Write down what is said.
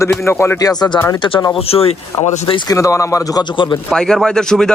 বিভিন্ন কোয়ালিটি আছে, যারা নিতে চান অবশ্যই আমাদের সাথে স্ক্রিনে দেওয়া নাম্বারে যোগাযোগ করবেন। পাইকার ভাইদের সুবিধা।